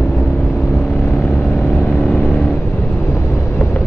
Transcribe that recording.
(no speech)